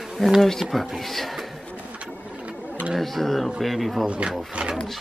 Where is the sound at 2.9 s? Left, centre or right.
Centre.